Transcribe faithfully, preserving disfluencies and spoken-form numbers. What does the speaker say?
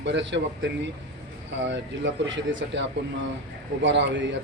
बऱ्याचशा वक्त्यांनी अ, जिल्हा परिषदेसाठी आपण अ, उभा राहावे या.